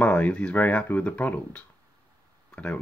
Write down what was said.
Mind he's very happy with the product. I don't